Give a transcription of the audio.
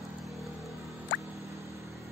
(no speech)